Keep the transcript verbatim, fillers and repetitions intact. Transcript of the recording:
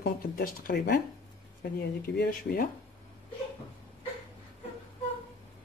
قداش تقريبا، هذه هذه كبيرة شوية.